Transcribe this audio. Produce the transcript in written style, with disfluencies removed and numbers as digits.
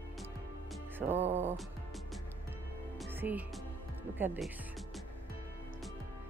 So see, look at this.